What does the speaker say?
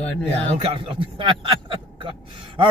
Yeah. Okay. All